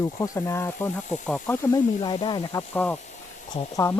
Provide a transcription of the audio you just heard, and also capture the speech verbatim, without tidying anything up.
ดูโฆษณาต้นฮักกกอกก็จะไม่มีรายได้นะครับ ก็ ขอความ